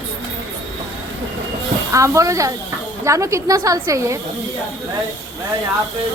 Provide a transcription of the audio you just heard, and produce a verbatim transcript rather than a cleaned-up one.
हाँ, बोलो। जा, जानो कितना साल से ये? मैं मैं यहाँ पे।